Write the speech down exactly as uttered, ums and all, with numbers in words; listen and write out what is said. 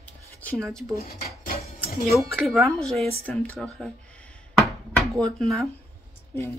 Wcinać, bo nie ukrywam, że jestem trochę głodna, więc.